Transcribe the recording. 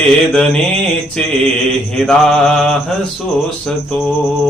वेदनेचे हे दाह सोसतो.